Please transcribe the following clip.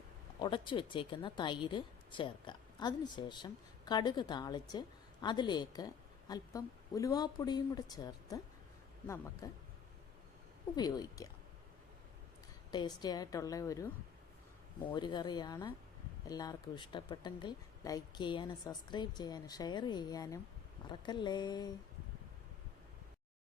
ഉടച്ചു വെച്ചേക്കുന്ന തൈര് ചേർക്കാം. അതിനുശേഷം കടുക് താളിച്ച് അതിലേക്ക് അല്പം ഉലുവാപ്പൊടിയും കൂടെ ചേർത്ത് നമുക്ക് ഉപയോഗിക്കാം. ടേസ്റ്റി ആയിട്ടുള്ള ഒരു മോരുകറിയാണ്. എല്ലാവർക്കും ഇഷ്ടപ്പെട്ടെങ്കിൽ ലൈക്ക് ചെയ്യാനും സബ്സ്ക്രൈബ് ചെയ്യാനും ഷെയർ ചെയ്യാനും മറക്കല്ലേ.